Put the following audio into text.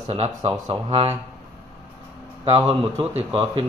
Snap 662. Cao hơn một chút thì có phiên.